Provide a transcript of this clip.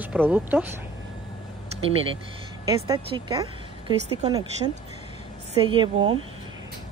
Productos. Y miren, esta chica, Christy Connection, se llevó.